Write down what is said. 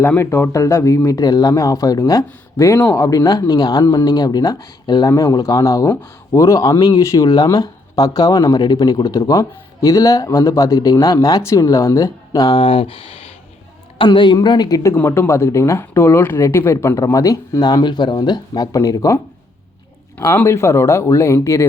எல்லாமே டோட்டல்டாக we metre எல்லாமே of ஆகிடுங்க. வேணும் அப்படின்னா நீங்கள் ஆன் பண்ணிங்க அப்படின்னா எல்லாமே உங்களுக்கு ஆன் ஆகும். ஒரு அம்மிங் இஷ்யூ இல்லாமல் பக்காவாக நம்ம ரெடி பண்ணி கொடுத்துருக்கோம். இதில் வந்து பார்த்துக்கிட்டிங்கன்னா மேக்ஸிவினில் வந்து அந்த இம்ரானி கிட்டுக்கு மட்டும் பார்த்துக்கிட்டிங்கன்னா 12 வோல்ட் ரெட்டிஃபைட் பண்ணுற மாதிரி இந்த ஆம்பிள்ஃபேரை வந்து மேக் பண்ணியிருக்கோம். ஆம்பிள்ஃபேரோட உள்ள இன்டீரியர்.